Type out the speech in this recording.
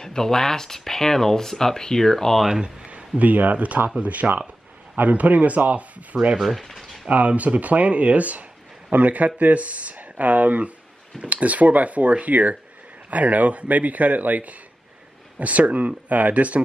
The last panels up here on the top of the shop. I've been putting this off forever. So the plan is I'm gonna cut this 4x4 here. I don't know, maybe cut it like a certain distance.